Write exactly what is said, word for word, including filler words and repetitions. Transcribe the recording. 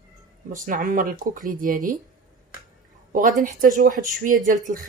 باش نعمر ال coquelet ديالي. وغادي نحتاجو واحد شوية ديال.